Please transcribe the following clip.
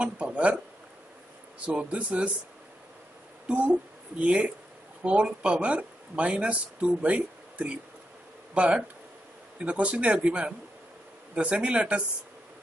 Power. So this is 2a whole power minus 2 by 3. But in the question they have given the semilatus.